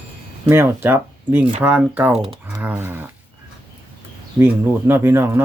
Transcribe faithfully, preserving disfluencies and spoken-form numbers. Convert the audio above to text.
แมวจับวิ่งผ่านเก้าห้า วิ่งรูดเนาะพี่น้องเนาะ